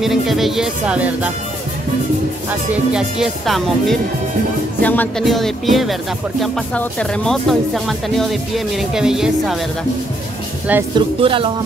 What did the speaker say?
Miren qué belleza, ¿verdad? Así es que aquí estamos, miren. Se han mantenido de pie, ¿verdad? Porque han pasado terremotos y se han mantenido de pie. Miren qué belleza, ¿verdad? La estructura los ha